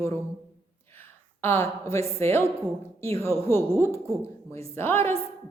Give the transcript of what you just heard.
А веселку і голубку ми зараз